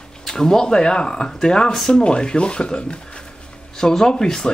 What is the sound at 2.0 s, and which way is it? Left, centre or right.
Speech, left.